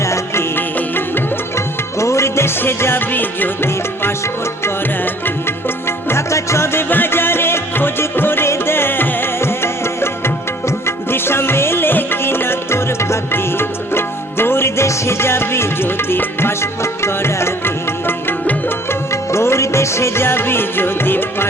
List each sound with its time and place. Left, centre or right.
0.0 s music: left
0.5 s music: left
1.5 s music: left
6.8 s music: left
19.1 s music: left